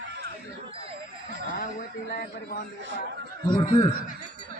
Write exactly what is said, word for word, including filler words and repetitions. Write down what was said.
Over শেষ।